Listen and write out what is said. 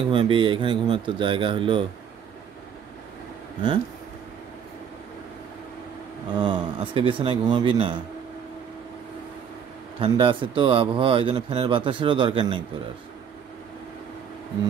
ঘুমাবি? এখানে ঘুমার তো জায়গা হলো। হ্যাঁ, ও আজকে বিছানায় ঘুমাবি না? ঠান্ডা আছে তো আবহাওয়া, এই জন্য ফ্যানের বাতাসেরও দরকার নেই তোর আর।